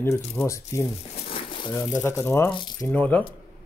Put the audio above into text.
نبت 360 عندها تلات أنواع. في النوع ده.